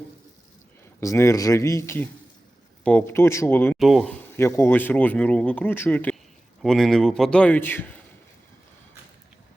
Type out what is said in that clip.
З нержавійки пообточували, до якогось розміру викручуєте, вони не випадають.